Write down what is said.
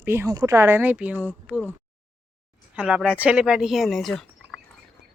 પીહું ખૂટાડે નહીં, પીહું પૂરું. હાલો, આપણે આ છેલ્લી પાડી છે ને જો.